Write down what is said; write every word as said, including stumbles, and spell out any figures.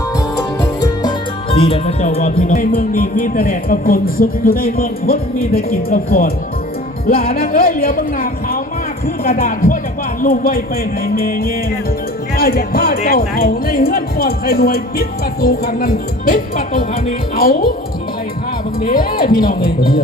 ดีแล้วพระเจ้าว่าพี่น้องในเมืองนี้มีแต่แดดกับฝนสุขอยู่ในเมืองคนมีแต่กินกับฝน หลานางเอ้ยเหลียวบางหนาขาวมากคือกระดาษพ่อจากบ้านลูกไว้ไปไหนแม่แง่ ไอ้จะพาเจ้าเขาในเฮือนปอนไข่หน่วยปิดประตูข้างนั้นปิดประตูข้างนี้เอาขี่ไล่ท่าบางเด้พี่น้องเลย